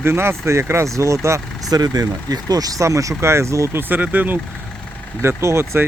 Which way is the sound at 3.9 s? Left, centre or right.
Right.